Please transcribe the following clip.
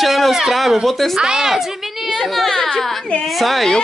Tirar meus cravos, eu vou testar. Ai, é de menina. Isso é coisa de mulher. Sai, eu